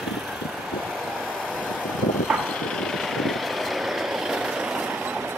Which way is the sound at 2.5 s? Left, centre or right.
Centre.